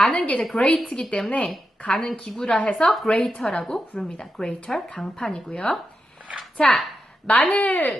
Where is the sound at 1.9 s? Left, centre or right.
Centre.